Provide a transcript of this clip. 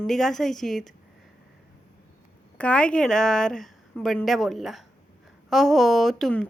घासायचीत. काय घेणार? बंड्या बोलला. अहो.